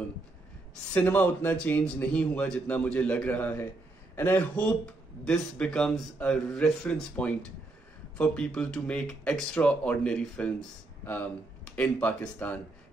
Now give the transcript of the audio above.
Cinema उतना change नहीं हुआ जितना मुझे लग रहा है, and I hope this becomes a reference point for people to make extraordinary films in Pakistan.